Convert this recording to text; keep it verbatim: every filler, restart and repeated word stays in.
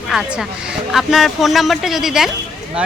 আচ্ছা, আপনার ফোন নাম্বারটা যদি দেন।